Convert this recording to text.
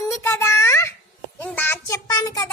ఉంది కదా, నేను బాగా చెప్పాను కదా.